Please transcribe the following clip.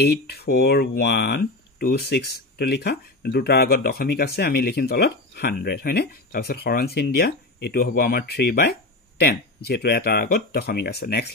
84126টো লিখা। দুটাৰ আগত দশমিক আছে, আমি লিখিম তলত 100, হয়নে? তাৰপিছত হৰণ চিন দিয়া। এইটো হ'ব আমাৰ 3/10, যিহেতু এটাৰ আগত দশমিক আছে। নেক্সট।